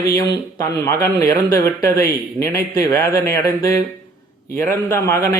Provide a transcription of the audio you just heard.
தன் மகன் இறந்து விட்டதை நினைத்து வேதனையடைந்து இறந்த மகனை.